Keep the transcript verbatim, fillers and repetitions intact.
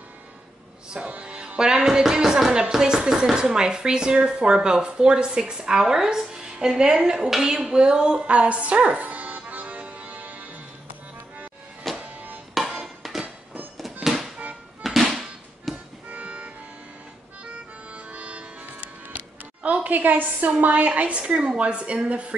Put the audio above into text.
So what I'm gonna do is I'm gonna place this into my freezer for about four to six hours, and then we will uh, serve. Okay guys, so my ice cream was in the freezer.